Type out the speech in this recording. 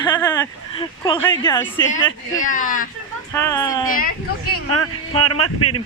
Kolay gelsin. Yeah. Ha. They're cooking. Ha, parmak benim.